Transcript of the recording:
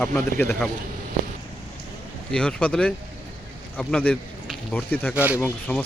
আপনাদেরকে দেখাবো। এই হাসপাতালে আপনাদের ভর্তি থাকার এবং সমস্ত।